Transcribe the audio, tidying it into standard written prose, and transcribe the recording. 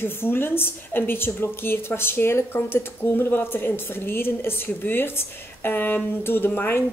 Gevoelens een beetje blokkeert. Waarschijnlijk kan dit komen wat er in het verleden is gebeurd door de mind.